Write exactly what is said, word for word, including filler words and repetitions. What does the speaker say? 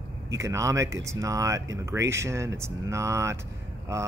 economic, it's not immigration, it's not uh,